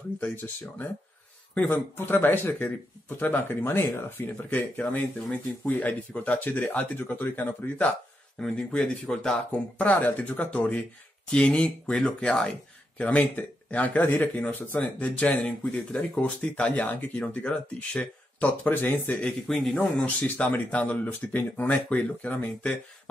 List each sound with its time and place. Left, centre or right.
1.7 s speech: left
8.4 s speech: centre
9.5 s speech: left
19.2 s speech: centre
20.0 s speech: centre